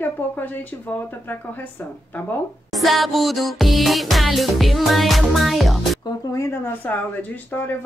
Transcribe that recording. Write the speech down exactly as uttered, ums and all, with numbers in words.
Daqui a pouco a gente volta para a correção, tá bom? Забуду имя любимое мое. Concluindo a nossa aula de história,